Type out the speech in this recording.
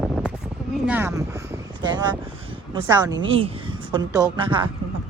มีน้ำแสดงว่า มื้อเช้านี่มีฝนตกนะคะ